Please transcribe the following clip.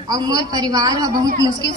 और मोर परिवार ह बहुत मुश्किल।